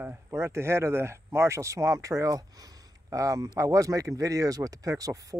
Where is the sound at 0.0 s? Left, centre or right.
Right.